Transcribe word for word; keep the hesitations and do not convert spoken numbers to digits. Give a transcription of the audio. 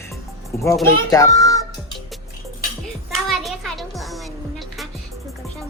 คุณพ่อก็เลยจับ สวัสดีค่ะทุกคนวันนี้นะคะ อยู่กับช่อง